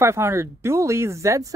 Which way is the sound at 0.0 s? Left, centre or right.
Centre.